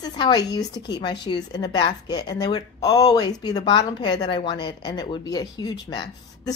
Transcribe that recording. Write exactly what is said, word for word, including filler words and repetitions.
This is how I used to keep my shoes, in a basket, and they would always be the bottom pair that I wanted, and it would be a huge mess. This